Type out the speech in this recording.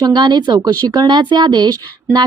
अनुषंगाने चौकशी करण्याचे आदेश.